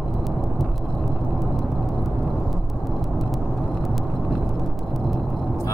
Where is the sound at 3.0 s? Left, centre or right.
Centre.